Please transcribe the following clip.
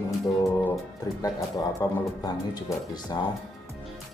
Untuk triplek atau apa melubangi juga bisa.